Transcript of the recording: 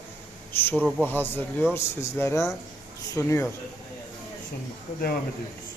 Şurubu hazırlıyor, sizlere sunuyor. Sunmakta devam ediyoruz.